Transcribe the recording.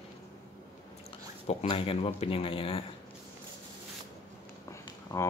ปกในกันว่าเป็นยังไงนะ อ๋อ